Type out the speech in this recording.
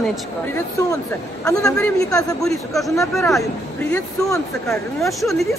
Привіт, сонце. А ну набери мені, каже, Борису. Кажу, набираю. Привіт, сонце, каже. Ну а що, не.